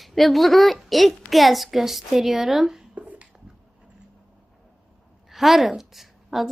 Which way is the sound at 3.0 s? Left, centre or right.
Right.